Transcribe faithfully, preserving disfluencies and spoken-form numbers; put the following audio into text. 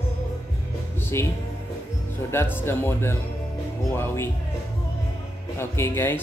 See? So that's the model Huawei. Okay guys.